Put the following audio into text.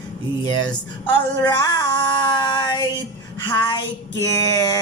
Yes. Alright! Hi, kids!